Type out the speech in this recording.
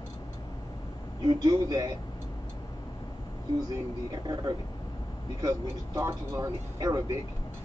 You do that using the Arabic, because when you start to learn Arabic,